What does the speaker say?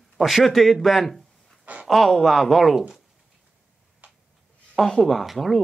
A sötétben, ahová való. Ahová való?